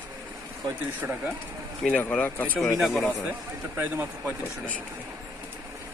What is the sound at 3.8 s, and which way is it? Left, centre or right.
Speech, right.